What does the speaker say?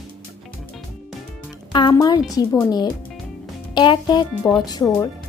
আমার জীবনের এক এক বছর।